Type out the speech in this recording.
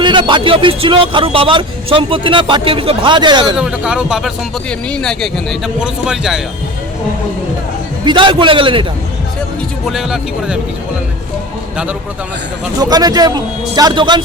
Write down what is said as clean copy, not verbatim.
এটা party office ছিল, কারো বাবার সম্পত্তি না, পার্টি অফিসকে ভাড়া দেওয়া যাবে না। এটা কারো বাপের সম্পত্তি এমনিই নাই এখানে, এটা পৌরসভারই জায়গা। বিধায়ক বলে গেলেন এটা। সে কিছু বলে গেলে আর কি করা যাবে, কিছু বলার নেই। দাদার উপরে তো আমরা যেতে পারবো। দোকানে যে যার দোকান।